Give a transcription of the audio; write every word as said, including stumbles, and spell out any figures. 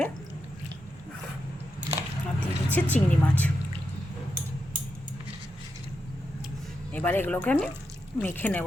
আর দিয়ে দিচ্ছি চিংড়ি মাছ। এবার এগুলোকে আমি মেখে নেব।